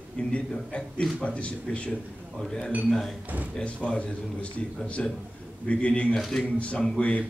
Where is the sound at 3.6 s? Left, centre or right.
Left.